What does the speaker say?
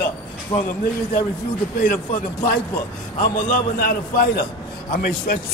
From them niggas that refuse to pay the fucking piper. I'm a lover, not a fighter. I may stretch.